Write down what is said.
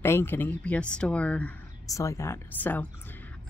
Bank and a UPS store, stuff like that. So.